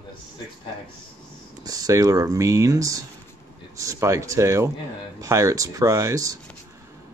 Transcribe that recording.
Sailor of Means, Spike Tail, Pirate's Prize.